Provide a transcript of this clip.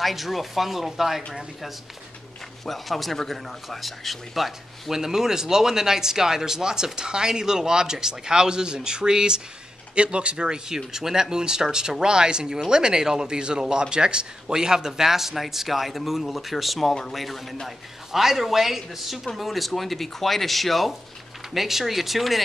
I drew a fun little diagram because, well, I was never good in art class actually, but when the moon is low in the night sky, there's lots of tiny little objects like houses and trees. It looks very huge. When that moon starts to rise and you eliminate all of these little objects, well, you have the vast night sky. The moon will appear smaller later in the night. Either way, the supermoon is going to be quite a show. Make sure you tune in.